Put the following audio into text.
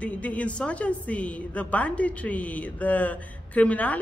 The insurgency, the banditry, the criminality.